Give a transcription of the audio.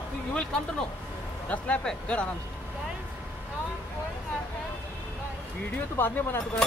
You will come to know. 10 lap है, कर आराम से। Guys, now I'm going ahead. Bye. Video तो बाद में बना, तू।